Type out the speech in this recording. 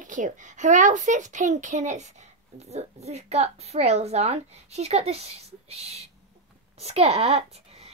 Cute. Her outfit's pink and it's got frills on. She's got this skirt.